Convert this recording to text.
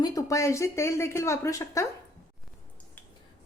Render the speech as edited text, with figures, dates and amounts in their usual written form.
तुम्ही तुपाऐवजी तेल देखील वापरू शकता.